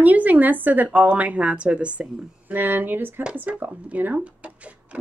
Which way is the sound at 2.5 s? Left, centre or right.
Right.